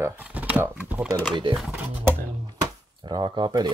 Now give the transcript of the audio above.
Ja Hotel Video. Hotel. Raakaa peliä.